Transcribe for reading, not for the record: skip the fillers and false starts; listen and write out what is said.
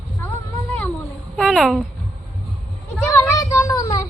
ആണോ? വെള്ളം എടുത്തോണ്ട് വന്നേ.